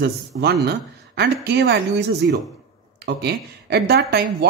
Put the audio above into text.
1 and k value is 0. Okay, at that time what